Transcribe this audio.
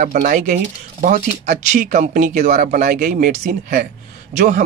बनाई गई बहुत ही अच्छी कंपनी के द्वारा बनाई गई मेडिसिन है, जो।